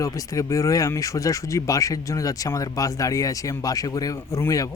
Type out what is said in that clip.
Office থেকে বের হয়ে আমি সোজাসুজি বাসের জন্য যাচ্ছি। আমাদের বাস দাঁড়িয়ে আছে, আমি বাসে করে রুমে যাব।